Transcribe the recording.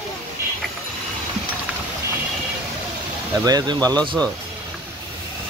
হ্যাঁ ভাইয়া, তুমি ভালো আছো?